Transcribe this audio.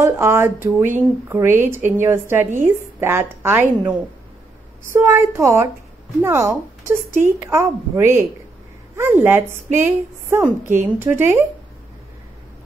Are doing great in your studies, that I know. So I thought now just take a break and let's play some game today.